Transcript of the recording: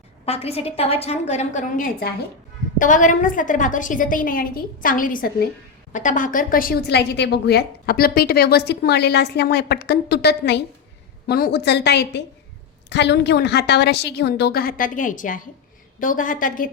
भाकरीसाठी तवा छान गरम करून घ्यायचा आहे. तवा गरम नसला तर भाकर शिजतही नाही आणि ती चांगली दिसत नाही. आता भाकर कशी उचलायची ते बघूयात. आपलं पीठ व्यवस्थित मळलेलं असल्यामुळे पटकन तुटत नाही, म्हणून उचलता येते. खालून घेऊन हातावर अशी घेऊन दोघं हातात घ्यायची आहे. दोघं हातात घेत.